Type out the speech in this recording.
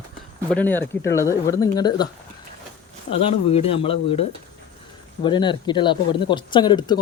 ഇവിടെയാണ് ഇറക്കിയിട്ടുള്ളത്. ഇവിടുന്ന് ഇങ്ങോട്ട് ഇതാ അതാണ് വീട്, നമ്മളെ വീട് ഇവിടെയാണ് ഇറക്കിയിട്ടുള്ളത്. അപ്പോൾ ഇവിടുന്ന് കുറച്ചങ്ങോട്ട് എടുത്ത്.